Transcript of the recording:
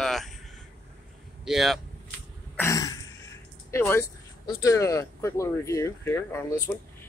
Yeah. Anyways, let's do a quick little review here on this one.